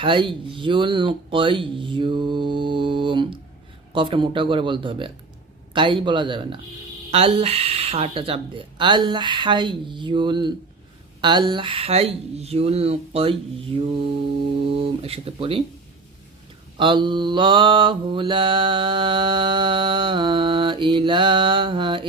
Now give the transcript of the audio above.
হাইয়ুল কাইয়্যুম, কফটা মোটা করে বলতে হবে, কাই বলা যাবে না। আল হাটা চাপ দিয়ে আল হাইয়ুল, আল হাইয়ুল কাইয়্যুম, একসাথে পড়ি। আল্লাহু লা ইলাহা।